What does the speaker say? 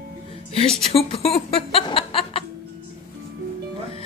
Here's Chupu.